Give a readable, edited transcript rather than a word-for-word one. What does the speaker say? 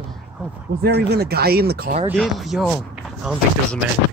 Was there even a guy in the car, dude? Yo, I don't think there was a man.